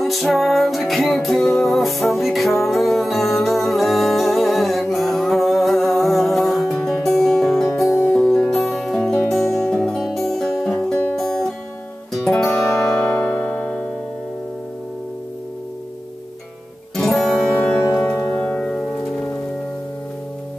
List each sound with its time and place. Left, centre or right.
0.0 s music: centre
16.9 s guitar: centre
18.2 s music: centre